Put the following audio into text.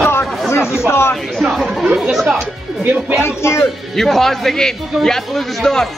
Lose the stock. Lose the stock. Thank you. You paused the game. You have to lose the stock.